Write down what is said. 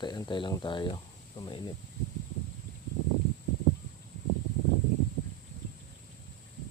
Antay-antay lang tayo. Mainit.